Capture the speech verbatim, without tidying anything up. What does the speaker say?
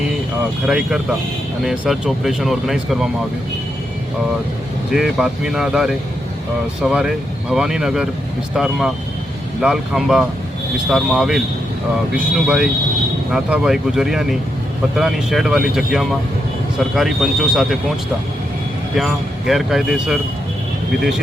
અ, ખરાઈ કરતા અને search operation organise કરવામાં આવ્યું. અ, જે બાતમીના આધારે અ, સવારે ભવાનીનગર વિસ્તારમાં લાલ ખાંભા વિસ્તારમાં આવેલ અ, વિષ્ણુભાઈ નાથાભાઈ ગુજરિયાની પતરાની શેડવાળી જગ્યામાં સરકારી પંચો સાથે પહોંચતા ત્યાં ગેરકાયદેસર વિદેશી.